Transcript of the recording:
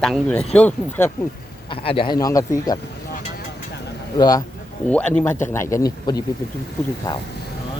ตังค์อยู่ไหนช่วงแป๊บนึงอ่ะเดี๋ยวให้น้องก็ซื้อก่อน เหรอโอ้อันนี้มาจากไหนกันนี่พอดีเป็นผู้สื่อข่าว อ๋อ